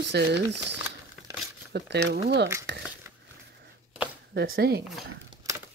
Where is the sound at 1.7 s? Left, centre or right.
Right.